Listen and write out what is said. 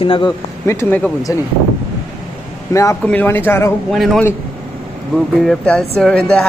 तिनीहरूको मिठो मेकअप हुन्छ नि। मैं आपको मिलवाने जा रहा हूँ one and only Booby Reptile sir in the।